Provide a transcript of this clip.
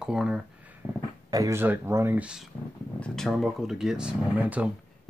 Corner. And he was like running to the turnbuckle to get some momentum.